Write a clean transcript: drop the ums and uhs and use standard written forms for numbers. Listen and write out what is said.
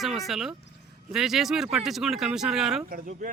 సమస్యలు దయచేసి మీరు పట్టించుకోండి కమిషనర్ గారు.